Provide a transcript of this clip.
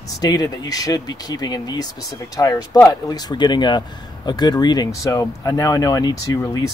stated that you should be keeping in these specific tires, but at least we're getting a good reading. So now I know I need to release